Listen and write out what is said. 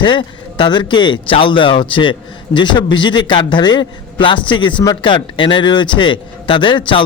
তাদেরকে চাল দেওয়া হচ্ছে। যেসব ভিজিটি কার্ডধারী plastic smart card NID রয়েছে তাদের চাল।